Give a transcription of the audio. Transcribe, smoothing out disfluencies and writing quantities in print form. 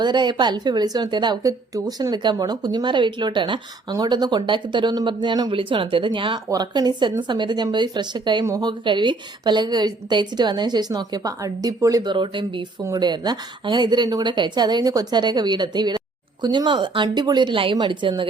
9:30 ആയപ്പോൾ അൽഫി വിളിച്ചു ഉണർത്തിയത് അവൾക്ക് ട്യൂഷൻ എടുക്കാൻ പോകണം, കുഞ്ഞുമാരെ വീട്ടിലോട്ടാണ്, അങ്ങോട്ടൊന്ന് കൊണ്ടാക്കി തരുമെന്ന് പറഞ്ഞാണ് വിളിച്ചു ഉണർത്തിയത്. ഞാൻ ഉറക്കണീച്ച് ചെന്ന സമയത്ത് ഞാൻ പോയി ഫ്രഷൊക്കെ ആയി മുഖമൊക്കെ കഴുകി പല്ലൊക്കെ തേച്ചിട്ട് വന്നതിന് ശേഷം നോക്കിയപ്പോൾ അടിപൊളി പൊറോട്ടയും ബീഫും കൂടെ ആയിരുന്നു. അങ്ങനെ ഇത് രണ്ടും കൂടെ കഴിച്ചു. അത് കഴിഞ്ഞ് കൊച്ചാരെയൊക്കെ വീടെത്തി. കുഞ്ഞുമ്മ അടിപൊളി ഒരു ലൈം അടിച്ചു തന്നു.